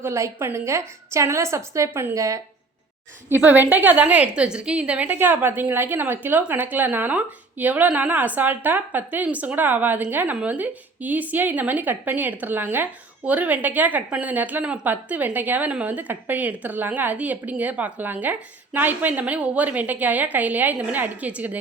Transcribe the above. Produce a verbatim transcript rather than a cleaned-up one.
Like பண்ணுங்கள், சேனலை subscribe பண்ணுங்கள். இப்போ வெண்டைக்காய் தாங்க எடுத்து வச்சுருக்கேன். இந்த வெண்டைக்காய் பார்த்தீங்களாக்கி நம்ம கிலோ கணக்கில் நானும் எவ்வளோ நானும் அசால்ட்டாக பத்தே நிமிஷம் கூட ஆகாதுங்க. நம்ம வந்து ஈஸியாக இந்த மாதிரி கட் பண்ணி எடுத்துடலாங்க. ஒரு வெண்டைக்காய் கட் பண்ண நேரத்தில் நம்ம பத்து வெண்டைக்காவை நம்ம வந்து கட் பண்ணி எடுத்துடலாங்க. அது எப்படிங்கிறத பார்க்கலாங்க. நான் இப்போ இந்த மாதிரி ஒவ்வொரு வெண்டைக்காயாக கையிலையாக இந்த மாதிரி அடுக்கி வச்சுக்கிட்டேன்.